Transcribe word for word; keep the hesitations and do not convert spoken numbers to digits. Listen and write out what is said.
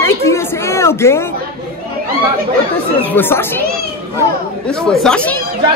Shaky as hell, gang. What this is, Versace? This Versace?